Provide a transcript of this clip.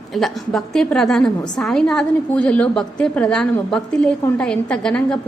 భక్తే ప్రధానము. సాయినాథుని పూజల్లో భక్తే ప్రధానము. భక్తి లేకుండా ఎంత ఘనంగా.